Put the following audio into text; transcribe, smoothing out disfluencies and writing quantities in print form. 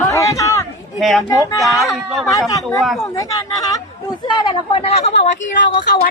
โอเคค่ะ แถมพกยาอีกโรคประจำตัว มาจากกลุ่มด้วยกันนะคะ ดูเสื้อแต่ละคนนะคะเขาบอกว่าขี้เหล้าก็เข้าวัด